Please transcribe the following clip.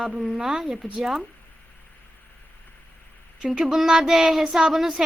Hesabımla yapacağım. Çünkü bunlar da hesabınız.